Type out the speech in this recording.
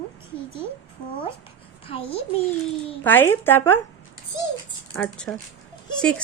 3 4 5। 5, তারপর? 6। আচ্ছা, 6।